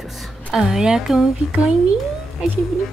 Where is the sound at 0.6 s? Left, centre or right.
Centre.